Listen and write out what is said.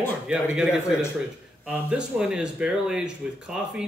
More. Yeah, we got to get through that fridge. This one is barrel aged with coffee,